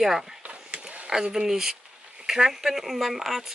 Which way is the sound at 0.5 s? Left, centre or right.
Right.